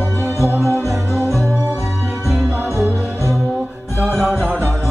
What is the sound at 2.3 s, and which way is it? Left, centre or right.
Music, centre.